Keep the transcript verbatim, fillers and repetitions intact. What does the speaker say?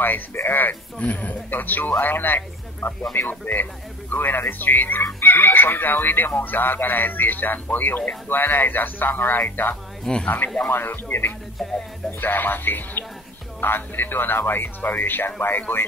Voice be heard. Mm-hmm. So through I and I, as some youth say, going on the street, sometimes we them amongst the organization, but you know, I and I is a songwriter. Mm-hmm. I mean, the man who play the guitar sometime and thing, and they don't have an inspiration by going.